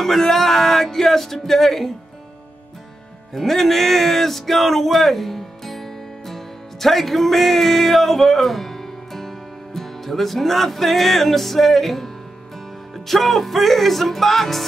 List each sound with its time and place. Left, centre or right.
0.0 s music: centre
3.3 s speech: centre
9.8 s music: centre